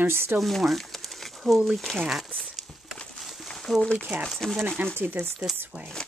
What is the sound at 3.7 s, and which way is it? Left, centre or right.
Speech, centre.